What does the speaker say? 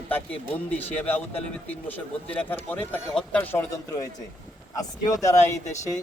তাকে বন্দি, শিয়াবে আবু তালেবের 3 বছর বন্দি রাখার পরে তাকে হত্যার ষড়যন্ত্র হয়েছে। আজকেও যারা এই দেশে